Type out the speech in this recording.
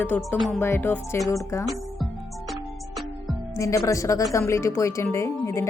തൊട്ട് മുമ്പായിട്ട് ഓഫ് ചെയ്ത് കൊടുക്കാം. ഇതിന്റെ പ്രഷറൊക്കെ കംപ്ലീറ്റ് പോയിട്ടുണ്ട്. ഇതിന്റെ